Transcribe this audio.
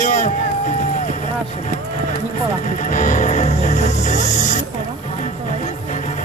Russian. Nicola.